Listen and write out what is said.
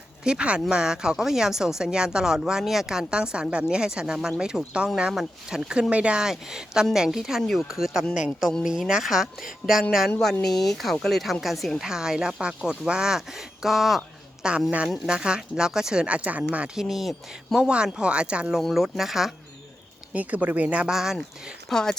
ที่ผ่านมาเขาก็พยายามส่งสัญญาณตลอดว่าเนี่ยการตั้งศาลแบบนี้ให้ฉันนะมันไม่ถูกต้องนะมันฉันขึ้นไม่ได้ตำแหน่งที่ท่านอยู่คือตำแหน่งตรงนี้นะคะ ดังนั้นวันนี้เขาก็เลยทำการเสี่ยงทายแล้วปรากฏว่าก็ตามนั้นนะคะ แล้วก็เชิญอาจารย์มาที่นี่ เมื่อวานพออาจารย์ลงรถนะคะ นี่คือบริเวณหน้าบ้าน พออา